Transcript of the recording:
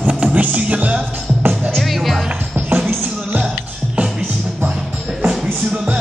Reach to your left, There we go. Right. Reach to the left, reach to the right. Reach to the left.